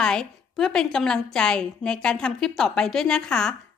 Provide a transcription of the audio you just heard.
เพื่อเป็นกำลังใจในการทำคลิปต่อไปด้วยนะคะ